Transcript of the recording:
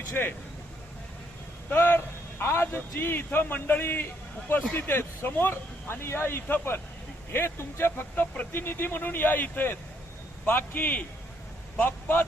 विषय तर आज जी इथं मंडळी उपस्थित आहेत समोर आणि या इथं पण, हे तुमचे फक्त प्रतिनिधी म्हणून या इथे आहेत. बाकी बाप्पा.